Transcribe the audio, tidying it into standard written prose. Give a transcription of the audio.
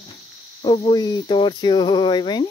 ओ बुइ तोड्छ्यो है बहिनी।